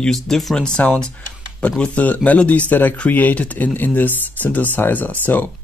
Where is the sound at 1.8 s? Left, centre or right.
Left.